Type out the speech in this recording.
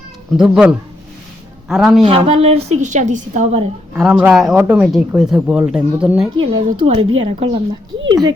দুর্বল। আর আমি হার্বালের চিকিৎসা দিছি, তাও পারে। আর আমরা অটোমেটিক হয়ে থাকবো অল টাইম, বুঝলেন নাই? কি হলো যে তোমার বিয়াটা করলাম না, কি যে।